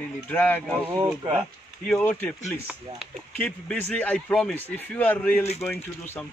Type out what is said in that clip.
Nini drug au kidogo, eh? Hiyo yote please. Keep busy, I promise. If you are really going to do something.